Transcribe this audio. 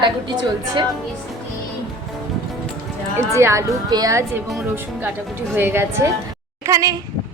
কাটাকুটি চলছে, যে আলু, পেঁয়াজ এবং রসুন কাটাকুটি হয়ে গেছে। এখানে।